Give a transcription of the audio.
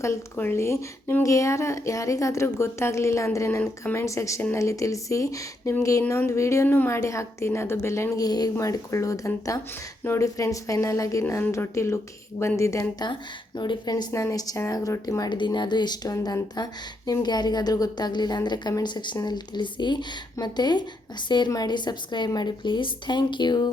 ಕಲ್ತ್ಕೊಳ್ಳಿ. ನಿಮಗೆ ಯಾರಿಗಾದರೂ ಗೊತ್ತಾಗಲಿಲ್ಲ ಅಂದರೆ ನನ್ನ ಕಮೆಂಟ್ ಸೆಕ್ಷನ್ನಲ್ಲಿ ತಿಳಿಸಿ. ನಿಮಗೆ ಇನ್ನೊಂದು ವೀಡಿಯೋನೂ ಮಾಡಿ ಹಾಕ್ತೀನಿ, ಅದು ಬೆಲ್ಲಣಿಗೆ ಹೇಗೆ ಮಾಡಿಕೊಳ್ಳೋದಂತ. ನೋಡಿ ಫ್ರೆಂಡ್ಸ್, ಫೈನಲಾಗಿ ನನ್ನ ರೊಟ್ಟಿ ಲುಕ್ ಹೇಗೆ ಬಂದಿದೆ ಅಂತ. ನೋಡಿ ಫ್ರೆಂಡ್ಸ್, ನಾನು ಎಷ್ಟು ಚೆನ್ನಾಗಿ ರೊಟ್ಟಿ ಮಾಡಿದ್ದೀನಿ, ಅದು ಎಷ್ಟೊಂದಂತ. ನಿಮ್ಗೆ ಯಾರಿಗಾದರೂ ಗೊತ್ತಾಗಲಿಲ್ಲ ಅಂದರೆ ಕಮೆಂಟ್ ಸೆಕ್ಷನಲ್ಲಿ ತಿಳಿಸಿ. ಮತ್ತು ಶೇರ್ ಮಾಡಿ, ಸಬ್ಸ್ಕ್ರೈಬ್ ಮಾಡಿ please. Thank you.